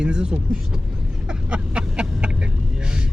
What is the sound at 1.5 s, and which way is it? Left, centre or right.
Vehicle, right.